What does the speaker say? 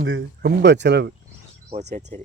ரொம்ப செலவு. ஓ சரி சரி.